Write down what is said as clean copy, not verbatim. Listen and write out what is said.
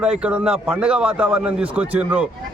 ఇక్కడ ఉన్న పండుగ వాతావరణం తీసుకొచ్చిండ్రు.